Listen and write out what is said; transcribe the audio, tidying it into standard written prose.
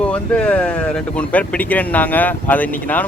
வந்து 2-3 பேர் பிடிக்கிறேன்னாங்க. அதை இன்றைக்கி நானும்.